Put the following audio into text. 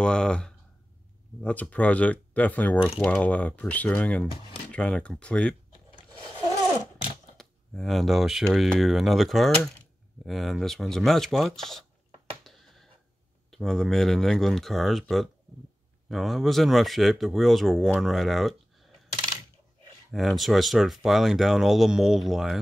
That's a project definitely worthwhile pursuing and trying to complete. And I'll show you another car, and this one's a Matchbox. It's one of the made in England cars, but you know, it was in rough shape. The wheels were worn right out. And so I started filing down all the mold lines.